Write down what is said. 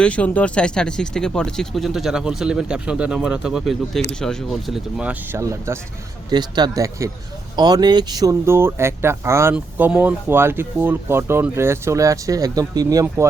সুন্দর সাইজ 36 থেকে 46 পর্যন্ত। যারা হোলসেল নেবেন, ক্যাপশন দেওয়া নাম্বার অথবা ফেসবুক থেকে সরাসরি হোলসেল নিতে। মাশাআল্লাহ, জাস্ট ড্রেসটা দেখেন, অনেক সুন্দর একটা uncommon qualityful cotton dress চলে আসছে, একদম প্রিমিয়াম।